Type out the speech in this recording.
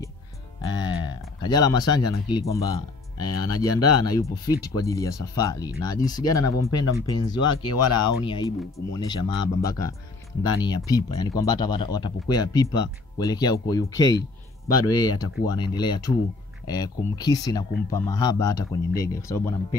Kajala Masanja anakiri kwamba anajiandaa na yupo fit kwa ajili ya safari, na jinsi gani anavyompenda mpenzi wake wala haoni aibu kumuonesha mahaba mpaka ndani ya pipa, yani kwamba hata watapokwea pipa kuelekea huko UK bado yeye atakuwa anaendelea tu kumkisi na kumpa mahaba hata kwenye ndege, kwa sababu anampenda.